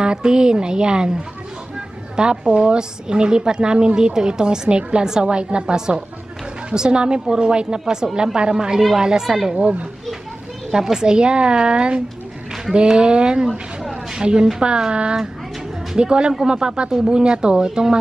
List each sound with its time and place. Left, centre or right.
0.0 s a woman's voice: right
10.7 s a woman's voice: centre
17.2 s a woman's voice: right
17.6 s speech: centre